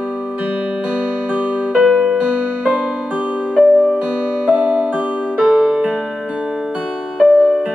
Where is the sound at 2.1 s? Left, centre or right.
Right.